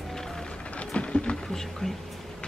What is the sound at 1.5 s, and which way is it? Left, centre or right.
Music, centre.